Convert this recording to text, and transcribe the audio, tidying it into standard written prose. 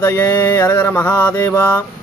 Harahara Mahadeva.